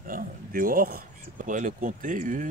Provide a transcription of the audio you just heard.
Hein, dehors, je pourrais le compter.